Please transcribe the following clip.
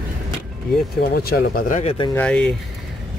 Y este vamos a echarlo para atrás, que tenga ahí.